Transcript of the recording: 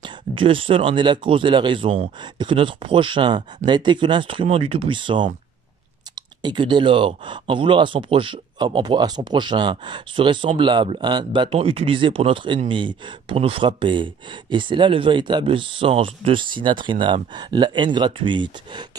Dieu seul en est la cause et la raison, et que notre prochain n'a été que l'instrument du Tout-Puissant, et que dès lors, en vouloir à son prochain serait semblable à un bâton utilisé pour notre ennemi, pour nous frapper. Et c'est là le véritable sens de Sinat Hinam, la haine gratuite.